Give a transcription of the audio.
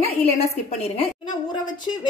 இல்லைன்னா ஸ்கிப் பண்ணிருங்க. ஏன்னா ஊற வச்சு.